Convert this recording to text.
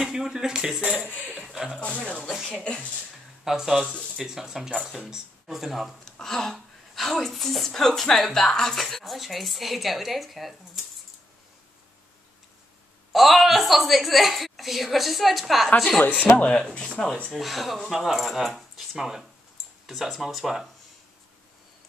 If you would lick, is it? I'm gonna lick it. How sour's it's not Sam Jackson's. Love the knob. Oh, it's just poked my back. Hello Tracy, get with Dave Kurt. Oh, that's Nixie. Have you got a sweat patch? Actually, smell it. Just smell it, seriously. Oh. Smell that right there. Just smell it. Does that smell of sweat?